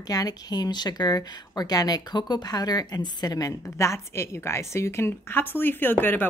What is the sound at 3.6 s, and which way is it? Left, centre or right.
A woman's voice, left.